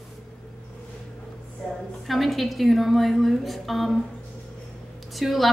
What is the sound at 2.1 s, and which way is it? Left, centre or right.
Speech, centre.